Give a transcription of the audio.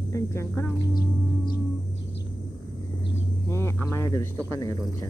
ロンちゃん、コロン。ねえ、雨宿りしとかねよ、ロンちゃん。